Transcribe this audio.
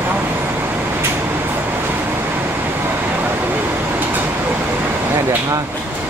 Cái này đẹp ha.